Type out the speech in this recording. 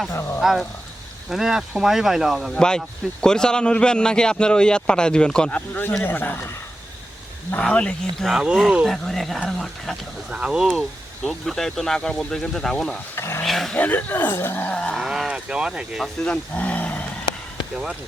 আর মানে আর সময় পাইলে হবে। ভাই করে চালান হইবেন নাকি আপনার ওই ইয়াত পাঠায় দিবেন কোন? না হলে কিন্তু যাবো। একটা করে গার মটকা দেবো। যাবো, তোকে বিতাড়িত না করার পর্যন্ত এখান থেকে যাবো না। হ্যাঁ, কেমন থাকে? আসতে যান। কেমন থাকে?